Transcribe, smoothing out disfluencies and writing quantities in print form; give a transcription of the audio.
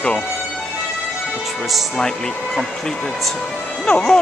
Which was slightly completed. No,